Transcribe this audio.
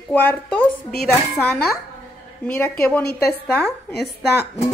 Cuartos, Vida Sana. Mira qué bonita está. Está.